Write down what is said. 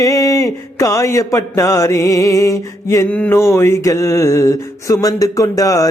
காயப்பட்டாரே, என் நோய்கள் சுமந்து கொண்டாரே.